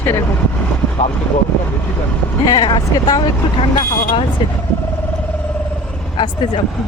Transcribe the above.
সেরকম। কালকে গরমটা বেশি লাগে। হ্যাঁ, আজকে তাও একটু ঠান্ডা হাওয়া আছে। আসতে যাব।